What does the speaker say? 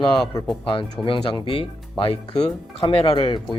볼 법한 조명 장비, 마이크, 카메라를 보유.